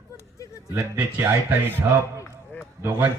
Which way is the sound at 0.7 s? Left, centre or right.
Right.